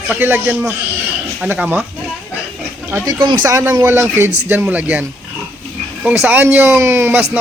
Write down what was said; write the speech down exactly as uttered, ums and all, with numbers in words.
Pakilagyan mo. Ano ka mo? Ate, kung saan ang walang feeds, dyan mo lagyan. Kung saan yung mas na.